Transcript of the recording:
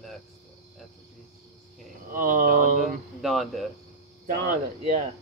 Next after Jesus King. Donda. Donda, yeah.